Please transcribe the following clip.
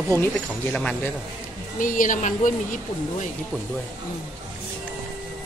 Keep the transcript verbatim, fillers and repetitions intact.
ำโพงนี้เป็นของเยอรมันด้วยป่ะ มีเยอรมันด้วยมีญี่ปุ่นด้วย ญี่ปุ่นด้วย อืม